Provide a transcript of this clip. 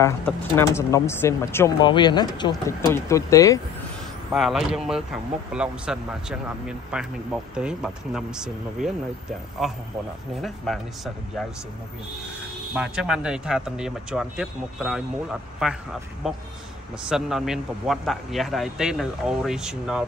ទឹកថ្នាំសំណុំស៊ីនមកជុំមកវាណាជួសតិចតួចតិចតួចទេបាទឥឡូវយើងមើលខាងមុខប្លុកម៉ាស៊ីនបាទអញ្ចឹងអត់មានប៉ះមានបុកទេបាទថ្នាំស៊ីនមកវានៅទាំងអស់បងប្អូនអរគ្នាណាបាទនេះសឹកយ៉ៅស៊ីនមកវាបាទអញ្ចឹងបានន័យថាធានាមួយជាន់ទៀតមុខក្រោយមូលអត់ប៉ះអត់បុកម៉ាស៊ីនអត់មានប្រវត្តិដាក់ហ្គាសដែរទេនៅ original។